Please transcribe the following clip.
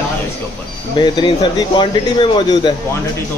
इसके ऊपर। बेहतरीन सर जी, क्वांटिटी में मौजूद है। क्वांटिटी तो।